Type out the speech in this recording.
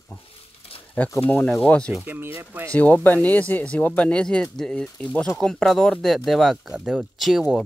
Es como un negocio. Es que mire, pues, si vos venís y vos sos comprador de vacas, de chivos,